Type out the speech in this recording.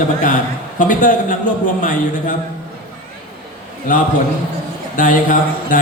จะประกาศคอมพิวเตอร์กำลังรวบรวมใหม่อยู่นะครับ รอผล ได้ยังครับได้